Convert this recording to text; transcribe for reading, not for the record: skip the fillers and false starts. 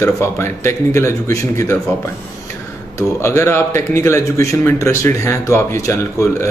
तरफ आप आएँ, टेक्निकल एजुकेशन की तरफ आप आएँ। तो अगर आप टेक्निकल एजुकेशन में इंटरेस्टेड हैं तो आप ये चैनल को